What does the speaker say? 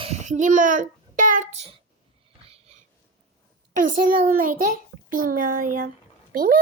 Limon 4. Senin adın neydi? Bilmiyorum. Bilmiyorum.